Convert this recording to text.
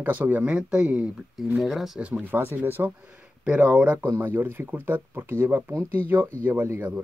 Obviamente y negras, es muy fácil eso, pero ahora con mayor dificultad porque lleva puntillo y lleva ligadura.